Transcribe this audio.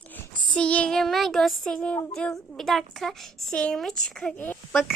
Sihirimi göstereyim. Dur bir dakika, sihirimi çıkarayım. Bakın.